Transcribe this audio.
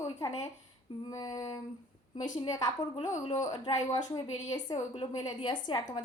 ওইখানে মেশিনের কাপড়গুলো ওইগুলো ড্রাই ওয়াশ হয়ে বেরিয়ে এসছে, ওইগুলো মেলে দিয়ে আসছি। আর তোমাদের।